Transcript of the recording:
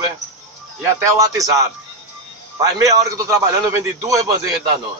E até o WhatsApp. Faz meia hora que eu tô trabalhando, eu vendi duas bandejas de Danone.